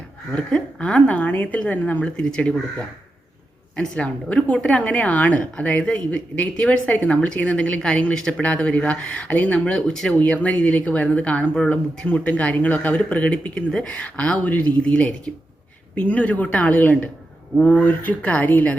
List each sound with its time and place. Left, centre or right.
0.3 s speech: centre
10.2 s speech: left